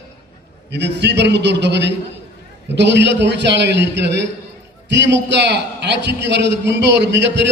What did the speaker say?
இது ஸ்ரீபெரும்புத்தூர் தொகுதி. தொகுதியில் தொழிற்சாலைகள் இருக்கிறது. திமுக ஆட்சிக்கு வருவதற்கு முன்பு ஒரு மிகப்பெரிய